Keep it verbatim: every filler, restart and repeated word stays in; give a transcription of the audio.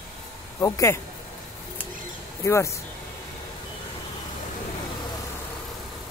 Okay, reverse.